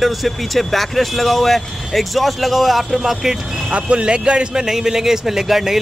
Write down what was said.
उससे पीछे बैकरेस्ट लगा हुआ है, एग्जॉस्ट लगा हुआ है आफ्टर मार्केट। आपको लेग गार्ड इसमें नहीं मिलेंगे, इसमें लेग गार्ड नहीं।